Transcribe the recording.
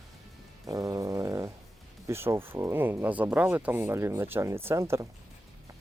Пішов, ну, нас забрали там на навчальний центр.